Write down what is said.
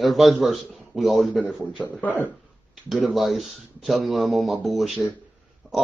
Or vice versa. We always been there for each other. Right. Good advice. Tell me when I'm on my bullshit.